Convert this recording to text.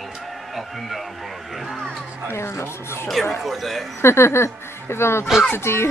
Up and down Broadway. I don't know if You can't record that. If I'm gonna post it to